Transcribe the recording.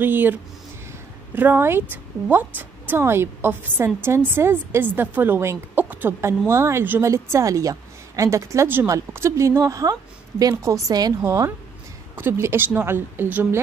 صغير. Write what type of sentences is the following. اكتب أنواع الجمل التالية. عندك ثلاث جمل، اكتب لي نوعها بين قوسين هون، اكتب لي إيش نوع الجملة.